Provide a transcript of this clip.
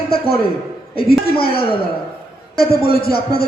করে এই বিধি মায়েরা দাদারা বলেছি আপনাদের।